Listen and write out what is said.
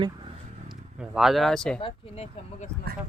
વાદળા છે.